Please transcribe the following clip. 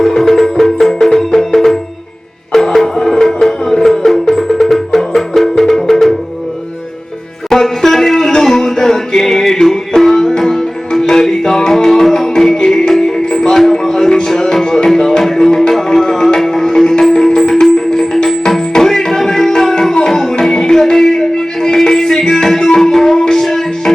ಭಕ್ತನೆಂದುದ ಕೇಳುತ್ತ ಲಲಿತಾಂಬಿಕೆ ಪರಮಹರುಷವ ತಾಳುತ್ತ ದುರಿತವೆಲ್ಲವೂ ನೀಗದೆ ಸಿಗದು ಮೋಕ್ಷ.